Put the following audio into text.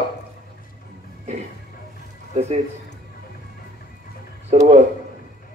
तसेच सर्व.